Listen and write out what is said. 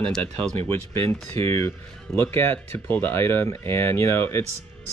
And that tells me which bin to look at to pull the item. And you know, it's